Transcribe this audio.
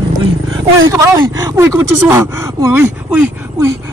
Ui, ui các bạn ơi, ui có một chú rùa. Ui ui ui ui.